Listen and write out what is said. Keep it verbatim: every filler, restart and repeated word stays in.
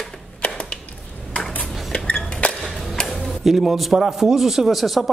Ele manda os parafusos, se você só